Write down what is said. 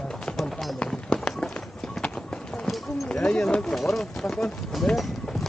Ya llenó el toro, Pascual.